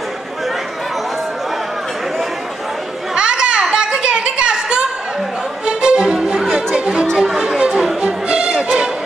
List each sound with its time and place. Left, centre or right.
3.2 s a sound: centre
5.7 s music: centre
6.7 s chatter: centre
7.2 s music: centre